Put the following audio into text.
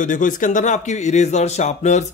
देखो इसके अंदर ना आपकी इरेजर, शार्पनर्स।